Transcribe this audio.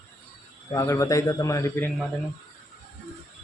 તો આગળ બતાવી દો તમને રિપેરિંગ માટેનું.